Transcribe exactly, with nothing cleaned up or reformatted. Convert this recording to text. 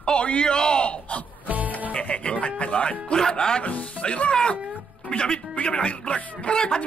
Oh yo. Bırak, bırak. Hayır. Bünyamin, Bünyamin hayır bırak. Bırak. Hadi.